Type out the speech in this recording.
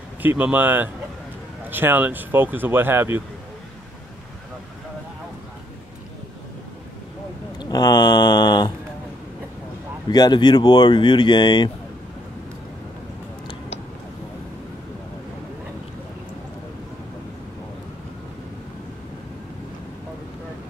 Keep my mind challenged, focused, or what have you. We got the view the board, review the game.